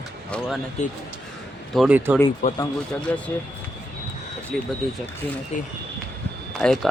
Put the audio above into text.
હવા નથી. થોડી થોડી પતંગો ચગે છે, એટલી બધી ચગતી નથી. આ એક.